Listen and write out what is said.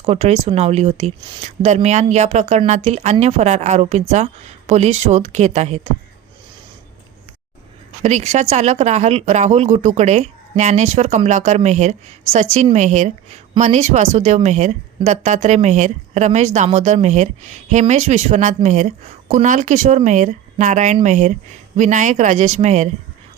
कोठडी सुनावली होती. दरम्यान या प्रकरणातील अन्य फरार आरोपींचा पोलीस शोध घेत आहेत. रिक्षाचालक राहुल घुटुकडे, ज्ञानेश्वर कमलाकर मेहेर, सचिन मेहेर, मनीष वासुदेव मेहेर, दत्तात्रय मेहेर, रमेश दामोदर मेहेर, हेमेश विश्वनाथ मेहेर, कुणाल किशोर मेहेर, नारायण मेहेर, विनायक राजेश मेहेर.